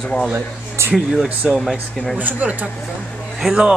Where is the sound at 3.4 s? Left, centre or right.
Centre.